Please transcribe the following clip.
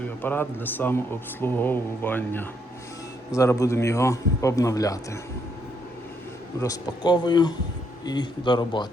Апарат для самообслуговування. Зараз будемо його обновляти. Розпаковую і до роботи.